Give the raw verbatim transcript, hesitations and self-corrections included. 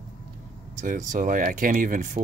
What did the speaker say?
So, so like I can't even fool.